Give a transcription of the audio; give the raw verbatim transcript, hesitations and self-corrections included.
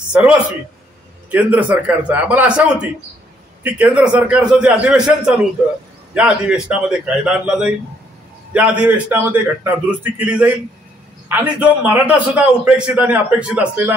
सर्वस्वी केंद्र सरकारचा. आम्हाला आशा होती की केंद्र सरकारचं जे अधिवेशन चालू होतं या अधिवेशनामध्ये कायदा आणला जाईल, या अधिवेशनामध्ये घटना दुरुस्ती केली जाईल आणि जो मराठा सुद्धा उपेक्षित आणि अपेक्षित असलेला.